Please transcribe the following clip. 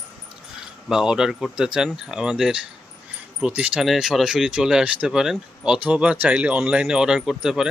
বা অর্ডার করতে চান, আমাদের প্রতিষ্ঠানে সরাসরি চলে আসতে পারেন, অথবা চাইলে অনলাইনে অর্ডার করতে পারেন।